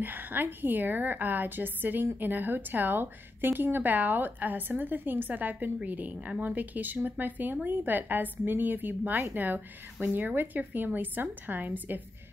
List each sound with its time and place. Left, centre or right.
0.0 s speech: right